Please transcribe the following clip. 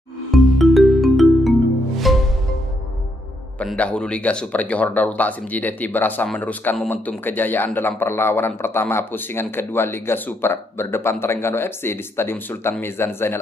Pendahulu Liga Super Johor Darul Ta'zim JDT berasa meneruskan momentum kejayaan dalam perlawanan pertama pusingan kedua Liga Super berdepan Terengganu FC di Stadium Sultan Mizan Zainal.